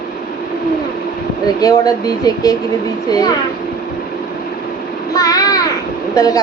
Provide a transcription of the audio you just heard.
তাহলে কে অর্ডার দিয়েছে, কে কিনে দিয়েছে? মা। তাহলে।